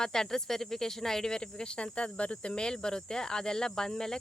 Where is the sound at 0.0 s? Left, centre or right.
Centre.